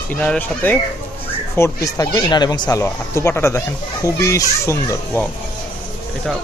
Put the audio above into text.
ইনারের সাথে 4 পিস থাকবে, ইনার এবং সালোয়ার। আর দোপাট্টাটা দেখেন খুবই সুন্দর, ওয়াও, এটা।